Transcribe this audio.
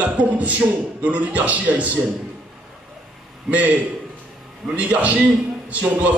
La corruption de l'oligarchie haïtienne. Mais l'oligarchie, si on doit